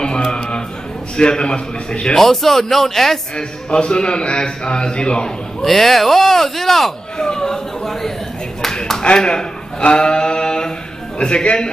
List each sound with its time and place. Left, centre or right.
0.0 s a man's voice: left
2.1 s speech: centre
3.3 s a man's voice: left
5.6 s speech: centre
7.2 s speech: centre
9.0 s a man's voice: left